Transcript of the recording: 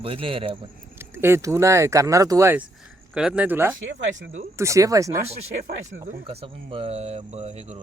बघितले रे आपण. ए, तू नाही करणार, तू आहेस, कळत नाही तुला? शेफ आहेस ना तू? तू शेफ आहेस ना? मास्टर शेफ आहेस ना तू? आपण कसं पण हे करू.